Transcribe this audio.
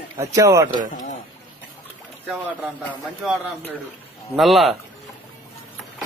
అచ్చా వాటర్. అచ్చా వాటర్ అంట, మంచి వాటర్ అంటున్నాడు. నల్లా.